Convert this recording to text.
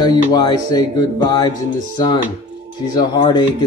Tell you why I say good vibes in the sun. She's a heartache.